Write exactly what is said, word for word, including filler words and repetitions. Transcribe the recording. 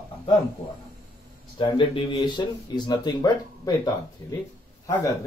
ಅಂತ ಅನ್ಕೋಣ. Standard deviation is nothing but beta ಅಂತ ಹೇಳಿ. ಹಾಗಾದ್ರೆ.